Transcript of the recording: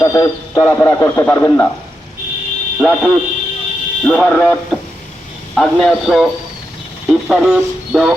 সাথে চলাফেরা করতে পারবেন না। লাঠি, লোহার রড, আগ্নেয়াস্ত্র ইত্যাদি।